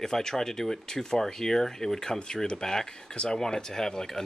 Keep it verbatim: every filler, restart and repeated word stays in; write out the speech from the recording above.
If I tried to do it too far here, it would come through the back, because I want it to have like a